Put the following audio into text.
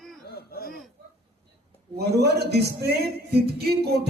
वरवर दिसते तितकी कोठे.